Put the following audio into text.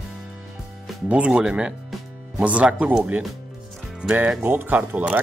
Buz Golemi, Mızraklı Goblin ve Gold kart olarak.